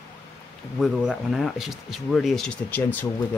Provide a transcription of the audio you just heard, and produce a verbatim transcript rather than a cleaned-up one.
Wiggle that one out. It's just, it really is just a gentle wiggle.